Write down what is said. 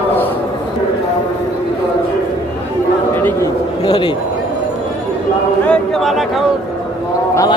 এটা কি? বালা।